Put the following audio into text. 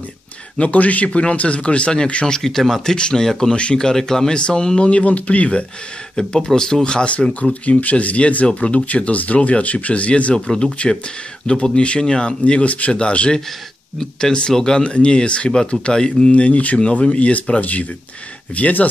No, korzyści płynące z wykorzystania książki tematycznej jako nośnika reklamy są niewątpliwe. Po prostu hasłem krótkim przez wiedzę o produkcie do zdrowia czy przez wiedzę o produkcie do podniesienia jego sprzedaży, ten slogan nie jest chyba tutaj niczym nowym i jest prawdziwy. Wiedza